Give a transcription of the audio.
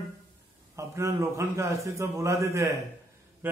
अपना लोखंड का अस्तित्व भुला देते हैं।